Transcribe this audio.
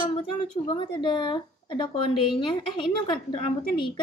Rambutnya lucu banget, ada kondenya. Ini bukan rambutnya diikat.